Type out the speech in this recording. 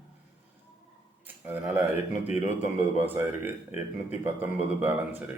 அதனால் 829 பாஸ் ஆகிருக்கு, 819 பேலன்ஸ் இருக்குது.